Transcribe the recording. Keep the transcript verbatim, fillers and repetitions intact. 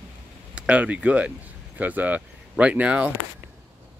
That'll be good, 'cause, uh, right now,